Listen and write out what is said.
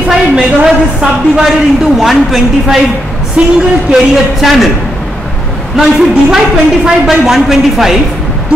Megahertz is subdivided into 125 single carrier channel. Now if you divide 25 by 125,